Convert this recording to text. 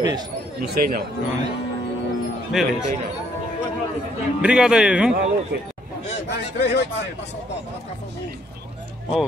Isso. Não sei não. Beleza. Não sei não. Obrigado aí, viu? Falou, filho. Ó,